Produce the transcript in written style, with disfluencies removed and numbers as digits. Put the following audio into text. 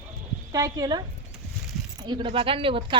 काय केलं इकडं बघा, निवत.